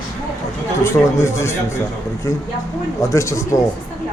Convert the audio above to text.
Тимчасово не здійснюється, прикинь. Одеське СПО.